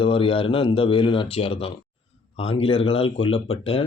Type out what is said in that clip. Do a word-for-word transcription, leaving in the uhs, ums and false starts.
யாருன்னா இந்த வேலு நாச்சியார் தான். ஆங்கிலேயர்களால் கொல்லப்பட்ட.